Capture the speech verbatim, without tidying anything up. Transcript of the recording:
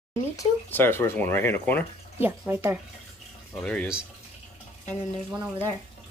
Need to? Cyrus, where's one? Right here in the corner? Yeah, right there. Oh, there he is. And then there's one over there.